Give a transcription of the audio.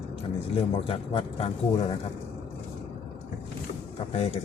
อันนี้จะเริ่มออกจากวัดปางกู่แล้วนะครับ ต่อไปก็